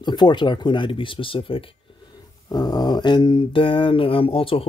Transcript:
4-star Kunai to be specific. And then I'm also